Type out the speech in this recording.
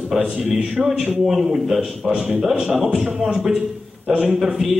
Спросили еще чего-нибудь, дальше пошли дальше. Оно причем может быть даже интерфейс.